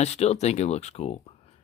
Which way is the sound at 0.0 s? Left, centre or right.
Left.